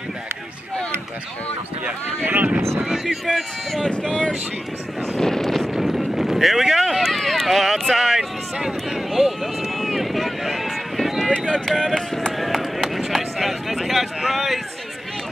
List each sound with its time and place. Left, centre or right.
2.2 s speech: right
3.1 s run: centre
3.8 s speech: left
5.1 s vehicle: centre
5.7 s a sound: centre
6.9 s run: centre
7.9 s speech: centre
9.1 s vehicle: centre
11.3 s speech: left
12.3 s run: centre